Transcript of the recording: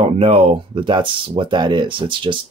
Don't know that that's what that is. It's just